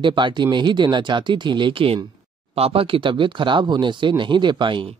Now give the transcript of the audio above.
Party में ही देना चाहती थी, लेकिन पापा की तबीयत खराब होने से नहीं दे पाई।